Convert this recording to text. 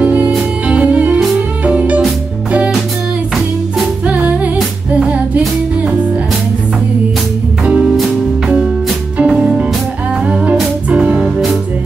And I seem to find the happiness I see when we're out together.